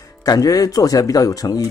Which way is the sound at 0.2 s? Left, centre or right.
Left.